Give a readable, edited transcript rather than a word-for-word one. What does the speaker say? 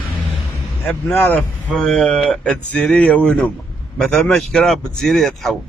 نحب نعرف الجزيرية وين هما؟ ما ثماش كراهب جزيرية تحول.